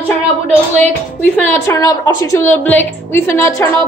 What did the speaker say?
Turn up with the lick. We finna turn up, I'll shoot you the blick. We finna turn up.